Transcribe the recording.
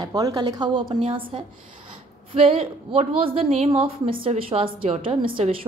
Naipaul का लिखा हुआ उपन्यास है। फिर what was the name of Mister Biswas daughter? Mister.